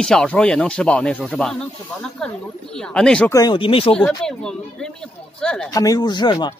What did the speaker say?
小时候也能吃饱，那时候是吧？能吃饱，那个人有地呀。啊，那时候个人有地，没收过。没我们人民公社嘞。还没入社是吗？